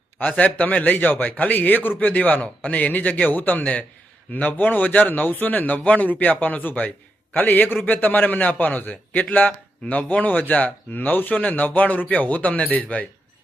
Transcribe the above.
હા સાહેબ, તમે લઈ જાઓ ભાઈ, ખાલી 1 રૂપિયો દેવાનો અને એની જગ્યાએ હું તમને 99,999 રૂપિયા આપવાનો છું ભાઈ. ખાલી 1 રૂપિયો તમારે મને આપવાનો છે. કેટલા? 99,999 રૂપિયા હું તમને દઈશ ભાઈ.